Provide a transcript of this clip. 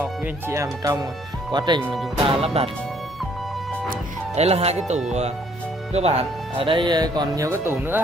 Quý anh chị em trong quá trình mà chúng ta lắp đặt. Đấy là hai cái tủ cơ bản. Ở đây còn nhiều cái tủ nữa.